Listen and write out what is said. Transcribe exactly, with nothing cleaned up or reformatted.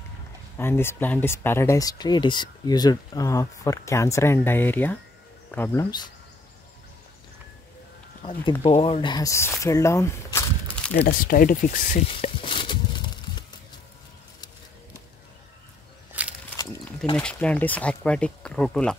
And this plant is paradise tree. It is used uh, for cancer and diarrhea problems. Uh, the board has fell down. Let us try to fix it. The next plant is aquatic rotula.